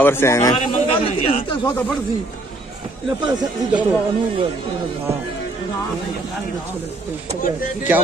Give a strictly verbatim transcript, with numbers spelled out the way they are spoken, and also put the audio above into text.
से आए हैं। क्या?